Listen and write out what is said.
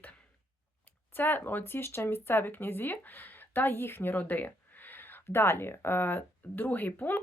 Це оці ще місцеві князі та їхні роди. Далі, другий пункт.